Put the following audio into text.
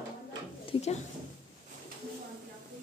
ठीक है।